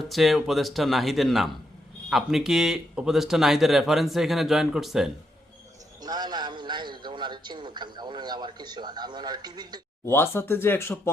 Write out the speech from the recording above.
হচ্ছে উপদেষ্টা নাহিদের নাম। আপনি কি উপদেষ্টা নাহিদের রেফারেন্সে এখানে জয়েন করছেন? না না, আমি নাই, ওনার চিনব কেমন? উনি আমার কিছু হয় না, আমি ওনার টিভিতে। ওয়াসাতে যে 100।